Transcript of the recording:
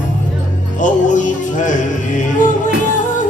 我为情。我。